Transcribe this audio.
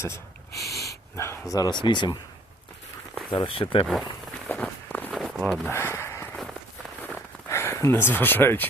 Зараз 8. Зараз ще тепло. Ладно. Незважаючи.